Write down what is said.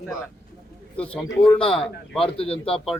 ಇದು ಸಂಪೂರ್ಣ ಭಾರತೀಯ ಜನತಾ ಪಾರ್ಟಿ.